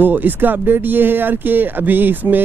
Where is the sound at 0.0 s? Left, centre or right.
Right.